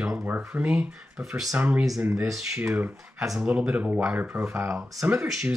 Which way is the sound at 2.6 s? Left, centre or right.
Right.